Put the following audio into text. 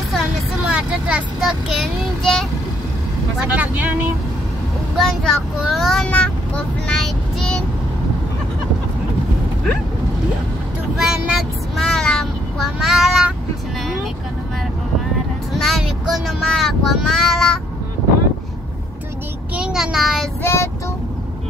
Wamesema watoto wasitoke nje. Kwa sababu gani? Ugonjwa wa corona COVID-19. Tuvae mask mara kwa mara. Tunawe mikono mara kwa mara. Tunawe mikono mara kwa mara. Tujikinga na wenzetu.